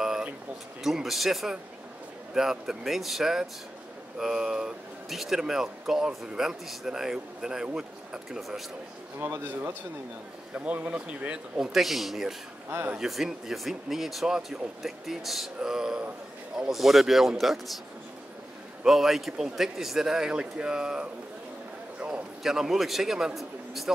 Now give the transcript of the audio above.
Klinkt positief. Doen beseffen dat de mensheid dichter met elkaar verwant is dan hij ooit had kunnen voorstellen. Maar wat is uw uitvinding dan? Dat mogen we nog niet weten. Ontdekking meer. Ah, ja. Je vindt niet iets uit, je ontdekt iets. Alles. Wat heb jij ontdekt? Wel, wat ik heb ontdekt is dat eigenlijk, ja, ik kan dat moeilijk zeggen, want stel